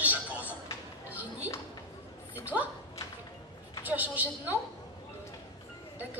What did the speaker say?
Pour vous. Ginny? C'est toi? Tu as changé de nom? D'accord.